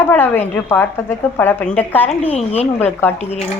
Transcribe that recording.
பளபளவென்று பார்ப்பதற்கு பல. இந்த கரண்டியை ஏன் உங்களுக்கு காட்டுகிறேன்?